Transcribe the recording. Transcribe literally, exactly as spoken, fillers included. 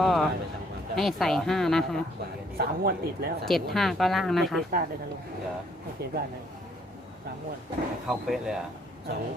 ก็ให้ใส่ห้านะคะ สามงวดติดแล้ว เจ็ดห้าก็ล่างนะคะ ไม่เคยพลาดเลยนะลุง เหรอ ไม่เคยพลาดเลยสามงวด เข้าเป๊ะเลยอ่ะ สอง